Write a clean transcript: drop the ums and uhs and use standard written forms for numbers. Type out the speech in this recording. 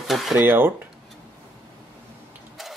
Put tray out.